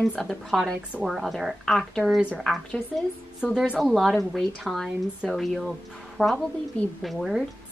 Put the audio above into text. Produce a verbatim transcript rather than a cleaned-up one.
Of the products or other actors or actresses. So there's a lot of wait time, so you'll probably be bored.